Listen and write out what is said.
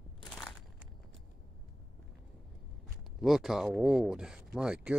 Look how old. My goodness.